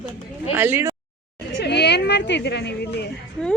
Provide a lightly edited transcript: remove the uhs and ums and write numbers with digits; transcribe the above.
ಅಲ್ಲಿ. ಏನ್ ಮಾಡ್ತಿದ್ದೀರಾ ನೀವು ಇಲ್ಲಿ?